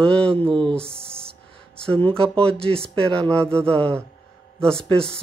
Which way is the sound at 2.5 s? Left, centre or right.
Right.